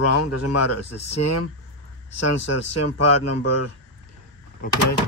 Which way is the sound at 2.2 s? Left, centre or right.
Left.